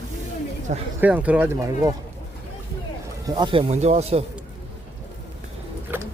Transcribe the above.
자, 그냥 들어가지 말고 앞에 먼저 와서.